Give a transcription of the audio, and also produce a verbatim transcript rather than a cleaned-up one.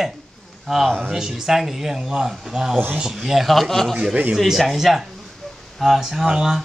好，我们先许三个愿望，好不好？我先许愿哈，自己想一下。啊，想好了吗？